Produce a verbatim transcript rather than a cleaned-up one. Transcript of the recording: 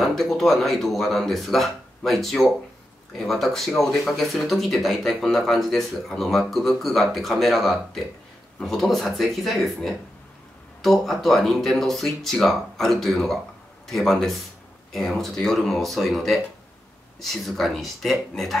なんてことはない動画なんですが、まあ一応、えー、私がお出かけする時って大体こんな感じです。あの MacBook があってカメラがあって、もうほとんど撮影機材ですね。と、あとは Nintendo Switch があるというのが定番です。えー、もうちょっと夜も遅いので静かにして寝たい。